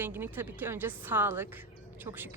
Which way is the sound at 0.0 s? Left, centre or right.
Centre.